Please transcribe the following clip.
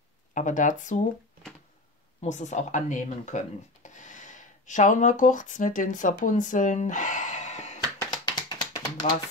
Aber dazu muss es auch annehmen können. Schauen wir kurz mit den Zapunzeln, was